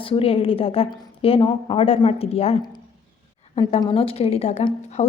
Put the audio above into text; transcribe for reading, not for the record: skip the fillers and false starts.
ಸೂರ್ಯ ಹೇಳಿದಾಗ, ಏನೋ ಆರ್ಡರ್ ಮಾಡ್ತಿದ್ಯಾ ಅಂತ ಮನೋಜ್ ಕೇಳಿದಾಗ, ಹೌದು.